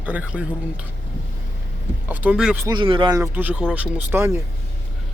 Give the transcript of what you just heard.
Рихлий ґрунт. Автомобіль обслужений реально в дуже хорошому стані.